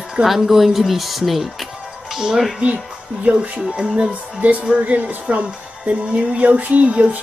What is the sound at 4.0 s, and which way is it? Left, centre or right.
Speech, right.